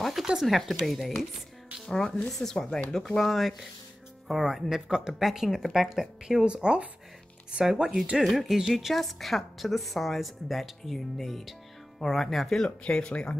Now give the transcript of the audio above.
It doesn't have to be these. All right, and this is what they look like. All right, and they've got the backing at the back that peels off. So what you do is you just cut to the size that you need. All right, now if you look carefully, I